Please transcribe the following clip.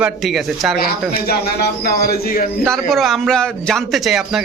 এবার ঠিক আছে, 4 ঘন্টা। আপনি জানেন, আপনি আমারে জিজ্ঞান। তারপরও আমরা জানতে চাই আপনার।